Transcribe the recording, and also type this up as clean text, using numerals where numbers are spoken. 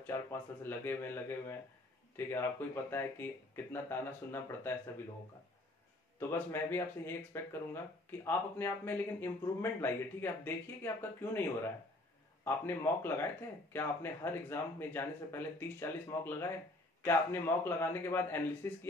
4-5 साल से लगे हुए हैं, ठीक है। आपको ही पता है कि कितना ताना सुनना पड़ता है सभी लोगों का। तो बस मैं भी आपसे यही एक्सपेक्ट करूंगा कि आप अपने आप में लेकिन इम्प्रूवमेंट लाइए, ठीक है। आप देखिए कि आपका क्यों नहीं हो रहा है। आपने मॉक लगाए थे क्या? आपने हर एग्जाम में जाने से पहले 30-40 मॉक लगाए क्या? आपने मॉक लगाने के बाद एनालिसिस किया?